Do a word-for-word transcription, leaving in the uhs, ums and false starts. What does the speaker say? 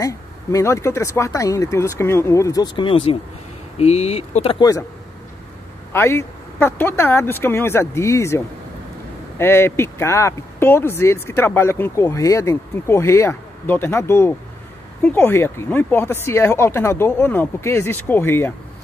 Menor do que o três quartos ainda, tem os outros caminhão, os outros caminhãozinhos. E outra coisa, aí para toda a área dos caminhões a diesel, é, picape, todos eles que trabalham com correia, com correia do alternador, com correia aqui, não importa se é alternador ou não, porque existe correia.